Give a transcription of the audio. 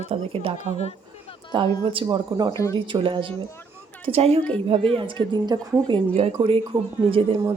তাদেরকে ডাকা হোক। তা আমি বলছি বরকনে অটোমেটিক চলে আসবে। তো যাই হোক, এইভাবেই আজকের দিনটা খুব এনজয় করে, খুব নিজেদের মধ্যে।